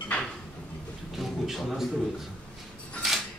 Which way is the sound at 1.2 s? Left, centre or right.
Centre.